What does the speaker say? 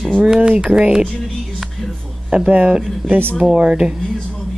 Really great about this board.